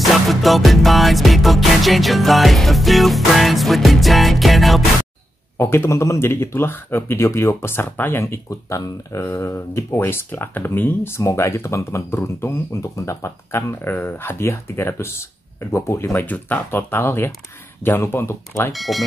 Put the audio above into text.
Up with open minds, people can change your life. A few friends with intent can help you. Oke teman-teman, jadi itulah video-video peserta yang ikutan giveaway Skill Academy. Semoga aja teman-teman beruntung untuk mendapatkan hadiah 325 juta total ya. Jangan lupa untuk like, komen,